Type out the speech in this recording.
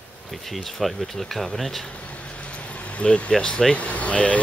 Which is fibre to the cabinet. Learned yesterday, my